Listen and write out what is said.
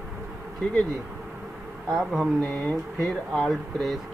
ठीक है जी। अब हमने फिर आल्ट प्रेस।